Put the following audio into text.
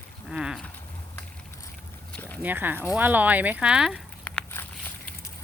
เดี๋ยวเนี่ยค่ะ โอ้อร่อยไหมคะ?